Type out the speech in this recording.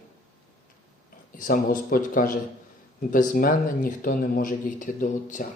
І сам Господь каже: без мене ніхто не може дійти до Отця.